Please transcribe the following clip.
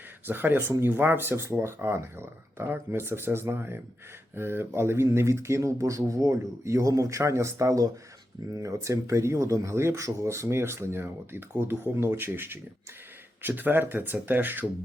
Захарія сумнівався в словах ангела, так? Ми це все знаємо. Але він не відкинув Божу волю, і його мовчання стало оцим періодом глибшого осмислення, от, і такого духовного очищення. Четверте, це те, що